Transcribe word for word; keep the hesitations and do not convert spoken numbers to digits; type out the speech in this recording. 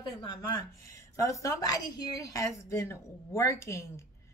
In my mind. So somebody here has been working.